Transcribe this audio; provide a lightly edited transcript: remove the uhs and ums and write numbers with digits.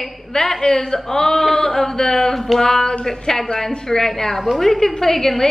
That is all of the vlog taglines for right now, but we could play again later.